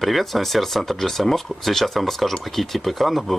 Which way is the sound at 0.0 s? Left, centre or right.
Centre.